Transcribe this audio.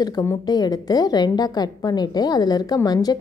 இருக்க முட்டையை எடுத்து ரெண்டாக கட் பண்ணிவிட்டு அதில் இருக்க மஞ்சள்.